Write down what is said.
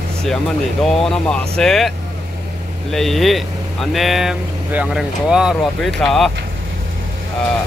Siam a ni dawn a, mahse lei hi a nem ve ang reng tawh a, ruahtui tla a.